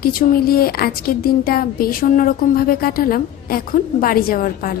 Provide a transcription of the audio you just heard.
কিছু মিলিয়ে আজকের দিনটা বেশ অন্যরকমভাবে কাটালাম। এখন বাড়ি যাওয়ার পালা।